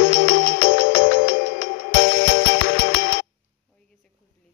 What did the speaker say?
অই গেছে খুজলি।